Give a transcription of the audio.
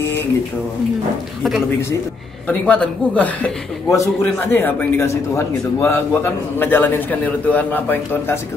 gitu. Gitu, lebih ke situ. Kenikmatan gua syukurin aja ya apa yang dikasih Tuhan gitu. Gua kan ngejalanin skenario Tuhan, apa yang Tuhan kasih ke.